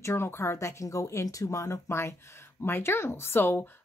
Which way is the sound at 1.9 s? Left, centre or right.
Left.